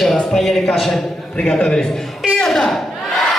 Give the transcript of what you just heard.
Раз поели каши, приготовились. И это!